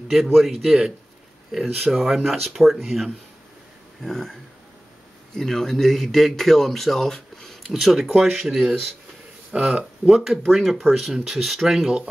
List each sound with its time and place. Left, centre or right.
0.1 s speech: centre
9.5 s speech: right
10.0 s speech: centre